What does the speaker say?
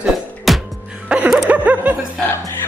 What was that?